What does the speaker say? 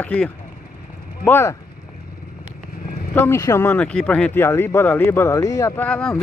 Aqui. Bora. Estão me chamando aqui pra gente ir ali, bora ali, bora ali. Rapaz, não.